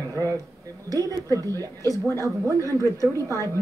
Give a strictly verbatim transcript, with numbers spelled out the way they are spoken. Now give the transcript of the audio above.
David Padilla is one of one hundred thirty-five.